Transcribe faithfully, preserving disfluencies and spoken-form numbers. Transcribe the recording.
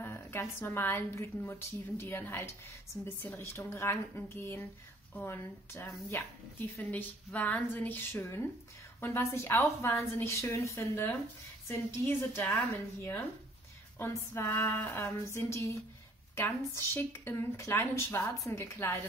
Ganz normalen Blütenmotiven, die dann halt so ein bisschen Richtung Ranken gehen. Und ähm, ja, die finde ich wahnsinnig schön. Und was ich auch wahnsinnig schön finde, sind diese Damen hier. Und zwar ähm, sind die ganz schick im kleinen Schwarzen gekleidet.